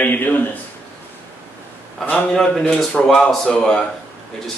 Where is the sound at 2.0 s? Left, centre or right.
Left.